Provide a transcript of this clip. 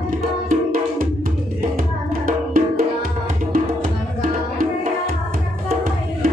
(no speech)